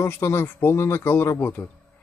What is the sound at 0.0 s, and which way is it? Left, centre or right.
Speech, left.